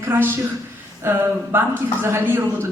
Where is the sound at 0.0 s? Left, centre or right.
Right.